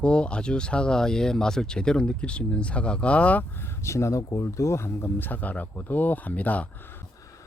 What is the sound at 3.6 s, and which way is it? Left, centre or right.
Speech, left.